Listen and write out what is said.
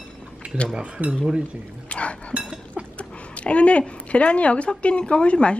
그냥 막 하는 소리지. 아니 근데 계란이 여기 섞이니까 훨씬 맛있.